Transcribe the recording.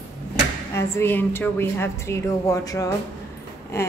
As we enter, we have 3-door wardrobe.